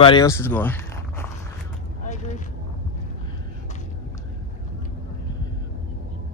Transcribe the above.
Everybody else is going. I agree.